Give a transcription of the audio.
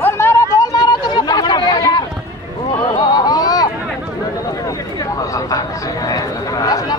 Ball मारो, ball मारो, तुम लोग क्या कर रहे हो यार? थोड़ा सा थक से गए लग रहा है।